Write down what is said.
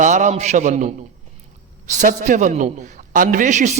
ಸಾರಾಂಶವನ್ನು, ಸತ್ಯವನ್ನು ಅನ್ವೇಷಿಸುವ.